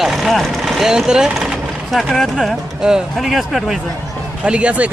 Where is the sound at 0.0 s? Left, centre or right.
Centre.